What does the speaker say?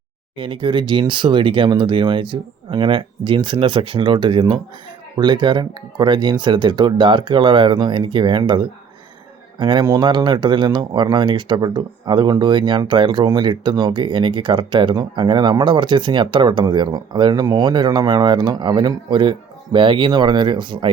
എനിക്കൊരു ജീൻസ് മേടിക്കാമെന്ന് തീരുമാനിച്ചു. അങ്ങനെ ജീൻസിന്റെ സെക്ഷനിലോട്ട് ചെന്നു. പുള്ളിക്കാരൻ കുറേ ജീൻസ് എടുത്തിട്ടു. ഡാർക്ക് കളറായിരുന്നു എനിക്ക് വേണ്ടത്. അങ്ങനെ മൂന്നാലെണ്ണം ഇട്ടതിൽ നിന്നും ഒരെണ്ണം എനിക്കിഷ്ടപ്പെട്ടു. അത് കൊണ്ടുപോയി ഞാൻ ട്രയൽ റൂമിൽ ഇട്ട് നോക്കി, എനിക്ക് കറക്റ്റായിരുന്നു. അങ്ങനെ നമ്മുടെ പർച്ചേസിങ് അത്ര പെട്ടെന്ന് തീർന്നു. അതുകൊണ്ട് മോനൊരെണ്ണം വേണമായിരുന്നു. അവനും ഒരു ബാഗിന്ന് പറഞ്ഞൊരു.